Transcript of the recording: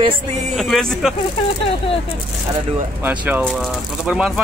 Besti. Besti. Ada dua. Masya Allah. Semoga bermanfaat.